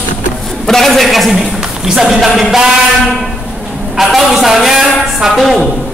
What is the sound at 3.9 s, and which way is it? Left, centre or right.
A man's voice, centre.